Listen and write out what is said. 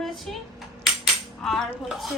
করেছি। আর হচ্ছে।